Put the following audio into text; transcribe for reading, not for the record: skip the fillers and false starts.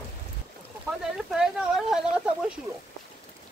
حالا این فینا ولی حالا تا بشورو.